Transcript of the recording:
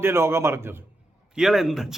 ലോകമറിഞ്ഞത്. ഇയാൾ എന്താ?